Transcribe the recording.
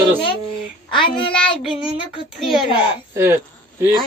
Anneler Günü'nü kutluyoruz. Evet. Büyük.